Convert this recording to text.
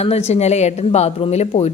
എന്ന് വെച്ച് കഴിഞ്ഞാൽ ഏട്ടൻ ബാത്റൂമിൽ പോയിട്ട്.